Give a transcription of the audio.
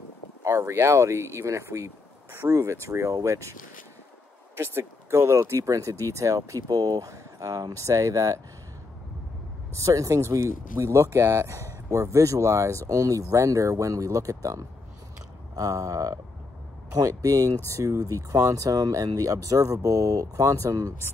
our reality, even if we prove it's real, which, just to go a little deeper into detail, people say that certain things we look at or visualize only render when we look at them. Point being to the quantum and the observable quantum